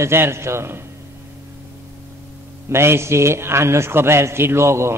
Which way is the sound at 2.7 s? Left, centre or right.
Right.